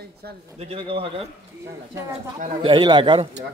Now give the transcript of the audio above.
¿De quién que vas a sacar? De ahí la sacaron.